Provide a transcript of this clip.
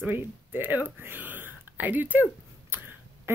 We do. I do too.